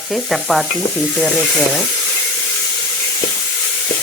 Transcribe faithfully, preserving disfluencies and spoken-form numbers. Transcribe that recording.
ചപ്പാത്തിയും ചീസ് കറിയൊക്കെയാണ്.